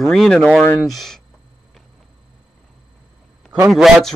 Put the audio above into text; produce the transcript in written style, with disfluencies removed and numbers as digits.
Green and orange. Congrats,